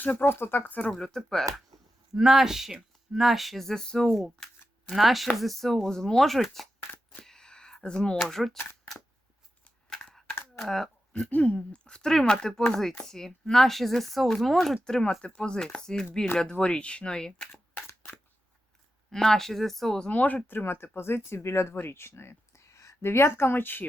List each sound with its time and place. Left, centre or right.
0.0 s speech: left
0.8 s speech: centre
2.1 s speech: centre
6.7 s a sound: left
7.3 s a sound: centre
8.2 s speech: centre
9.9 s a sound: centre
10.6 s speech: centre
11.1 s speech: left
19.1 s speech: centre
20.1 s speech: left